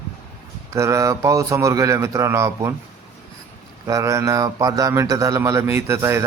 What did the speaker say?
तर पाहू समोर गेलो मित्रांनो आपण, कारण 5-10 मिनटं झालं मला मी इथंच आहे.